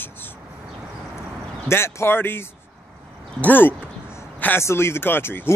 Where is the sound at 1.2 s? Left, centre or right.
Left.